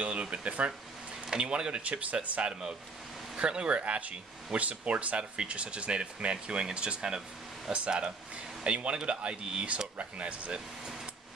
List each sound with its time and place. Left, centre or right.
0.0 s speech: right
3.3 s speech: right